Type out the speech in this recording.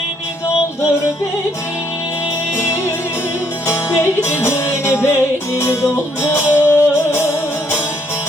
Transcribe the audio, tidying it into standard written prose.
Doldur beni, beni, beni, beni doldur.